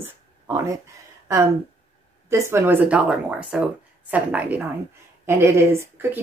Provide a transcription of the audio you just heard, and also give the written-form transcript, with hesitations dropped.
On it. This one was $1 more, so $7.99. And it is cookie